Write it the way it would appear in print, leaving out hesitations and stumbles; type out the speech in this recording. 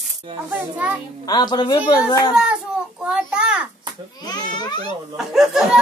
அப்புறம் சார். அப்புறம் Villupuram sir. Quota.